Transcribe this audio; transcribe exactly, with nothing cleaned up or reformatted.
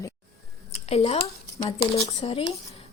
ఇలా మధ్యలో ఒకసారి.